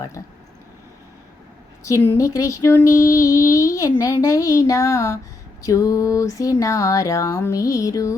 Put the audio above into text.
పాట. చిన్ని కృష్ణుని ఎన్నడైనా చూసినారా మీరు?